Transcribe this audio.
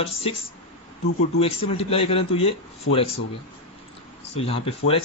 6, 2 को 2x से multiply करें तो ये 4x हो गया। सो यहाँ पे 4x।